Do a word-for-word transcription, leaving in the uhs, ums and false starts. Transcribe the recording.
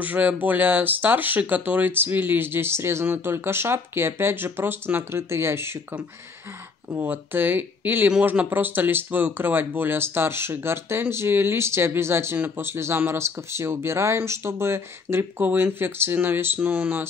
Уже более старшие, которые цвели, здесь срезаны только шапки, опять же просто накрыты ящиком. Вот. Или можно просто листвой укрывать более старшие гортензии. Листья обязательно после заморозков все убираем, чтобы грибковые инфекции на весну у нас.